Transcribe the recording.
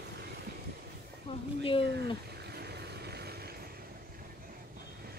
Hoa hướng dương nè.